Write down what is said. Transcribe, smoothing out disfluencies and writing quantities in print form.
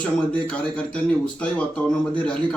मध्ये कार्यकर्त्यांनी उत्साही वातावरणामध्ये रॅली.